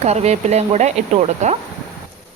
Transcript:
കറിവേപ്പിലയും കൂടെ ഇട്ട് കൊടുക്കാം.